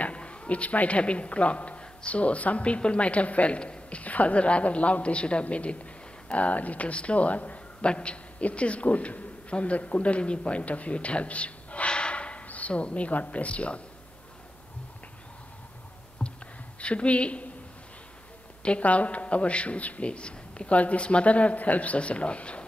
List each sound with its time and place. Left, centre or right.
0.0 s a man's voice: left
16.2 s a sound: centre
16.8 s a man's voice: left
18.6 s a man's voice: left